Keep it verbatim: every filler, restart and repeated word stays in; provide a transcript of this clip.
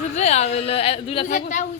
আর হইলো এ- দুইটা থাকবো। একটা।